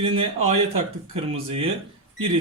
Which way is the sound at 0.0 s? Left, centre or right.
Centre.